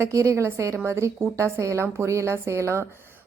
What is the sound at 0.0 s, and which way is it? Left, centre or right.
A woman's voice, right.